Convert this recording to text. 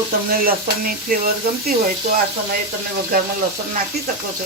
તમને લસણની ફ્લેવર ગમતી હોય તો આ સમયે તમે વઘારમાં લસણ નાખી શકો છો.